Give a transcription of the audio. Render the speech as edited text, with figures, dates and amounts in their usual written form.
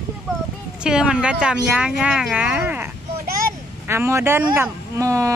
ชื่อมันก็จำยากยากอะ โมเดิร์น อ่ะโมเดิร์นกับโม